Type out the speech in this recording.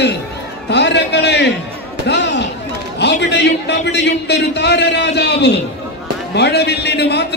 താരങ്ങളെ അവിടെയുണ്ടൊരു താരരാജാവ്. മഴവില്ലിന് മാത്രം.